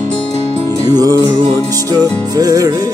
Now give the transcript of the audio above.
You were once the fairest.